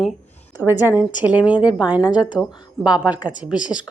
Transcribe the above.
তবে জানেন, ছেলে মেয়েদের বায়না যত বাবার কাছে, বিশেষ।